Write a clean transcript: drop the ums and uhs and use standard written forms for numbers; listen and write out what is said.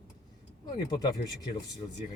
No nie potrafią się kierowcy rozjechać.